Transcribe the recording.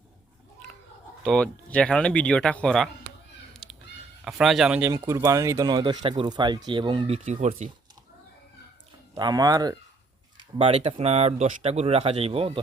তো যে কারণে ভিডিওটা করা, আপনারা জানেন যে আমি কুরবানির ঈদো 9-10টা গরু ফালছি এবং বিক্রি করছি। তো আমার বাড়িত আপনার 10টা গরু রাখা যাইব।